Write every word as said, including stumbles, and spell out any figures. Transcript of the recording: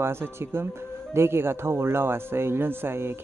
와서 지금 네 개가 더 올라왔어요. 일 년 사이에.